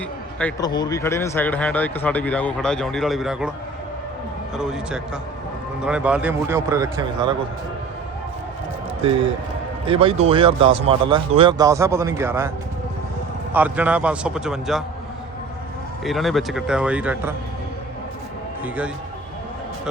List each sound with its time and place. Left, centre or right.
0.3 s speech: centre
4.5 s speech: centre
9.8 s speech: centre
13.5 s speech: centre
16.0 s speech: centre